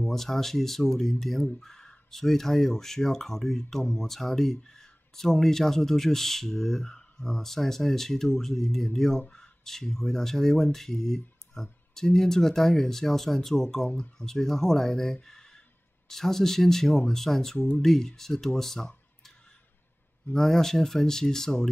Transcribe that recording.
摩擦系数0.5，所以它也有需要考虑动摩擦力。重力加速度是10，sin 37度是0.6，请回答下列问题。今天这个单元是要算做功，所以它后来呢，它是先请我们算出力是多少，那要先分析受力。